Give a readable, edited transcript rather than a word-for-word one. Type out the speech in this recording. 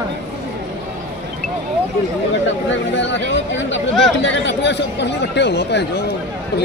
2 کلے کے ٹپ لیا، پرلی وٹے ہو بھین چو۔